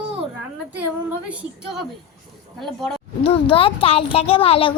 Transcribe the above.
রান্নাতে এমন ভাবে শিখতে হবে, নাহলে বড় দুধ আর চালটাকে ভালো।